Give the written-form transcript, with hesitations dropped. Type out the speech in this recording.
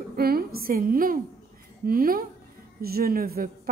On, c'est non. Non, je ne veux pas.